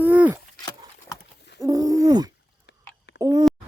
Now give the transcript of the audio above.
อู้ อู้